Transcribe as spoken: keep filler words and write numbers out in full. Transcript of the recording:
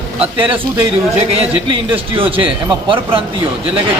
અત્યારે શું થઈ રહ્યું છે કે અહીંયા જેટલી ઇન્ડસ્ટ્રીઓ છે એમાં પરપ્રાંતિયો, એટલે કે